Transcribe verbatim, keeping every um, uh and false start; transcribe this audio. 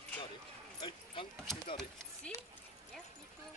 Daddy. Hey, han, daddy. See? Yeah, me too.